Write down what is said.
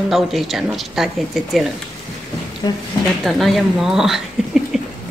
Đâu thì chẳng nó ta thì chết chết rồi. Giờ tao nó mò.